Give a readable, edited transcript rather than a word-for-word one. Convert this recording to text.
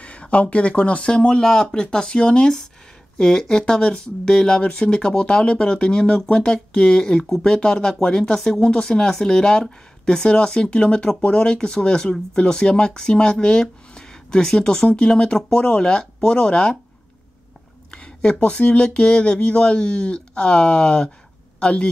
Aunque desconocemos las prestaciones de la versión descapotable, pero teniendo en cuenta que el coupé tarda 40 segundos en acelerar de 0 a 100 km por hora y que su velocidad máxima es de 301 km por hora, es posible que debido al